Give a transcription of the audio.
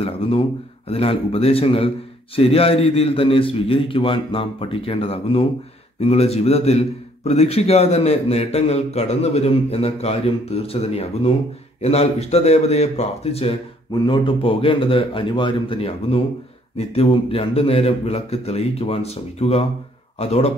ആകുന്നു. അതിനാൽ ഉപദേശങ്ങൾ ശരിയായ രീതിയിൽ തന്നെ സ്വീകരിക്കുവാൻ നാം പഠിക്കേണ്ടതാകുന്നു. നിങ്ങളുടെ ജീവിതത്തിൽ പ്രതീക്ഷിക്കാതെ തന്നെ നേട്ടങ്ങൾ കടന്നു വരും എന്ന കാര്യം തീർച്ച തന്നെയാകുന്നു. എന്നാൽ ഇഷ്ടദേവതയെ പ്രാർത്ഥിച്ച് മുന്നോട്ട് പോകേണ്ടത് അനിവാര്യം തന്നെയാകുന്നു. നിത്യവും 2 നേരം വിളക്ക് തെളിയിക്കുവാൻ ശ്രമിക്കുക. അതോടൊപ്പം